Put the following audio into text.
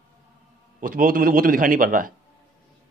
वो तुम्हें दिखाई नहीं पड़ रहा है।